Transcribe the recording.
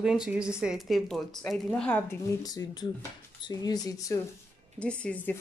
Going to use this tape, but I did not have the need to use it. So this is the